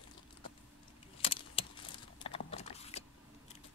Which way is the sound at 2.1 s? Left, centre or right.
Centre.